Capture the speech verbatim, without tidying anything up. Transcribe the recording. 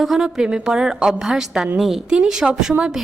ঘন প্রেমে পড়ার অভ্যাস তার নেই। তিনি সবসময়।